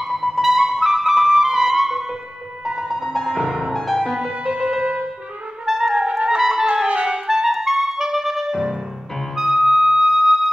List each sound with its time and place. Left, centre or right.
0.0 s music: centre
2.6 s music: centre
2.9 s music: centre
3.7 s music: centre
4.3 s music: right
6.0 s clarinet: centre
6.9 s clarinet: right
7.2 s clarinet: centre
9.4 s music: centre